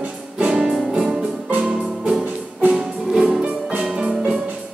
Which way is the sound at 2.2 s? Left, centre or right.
Right.